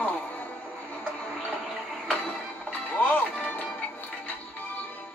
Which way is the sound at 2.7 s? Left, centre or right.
Left.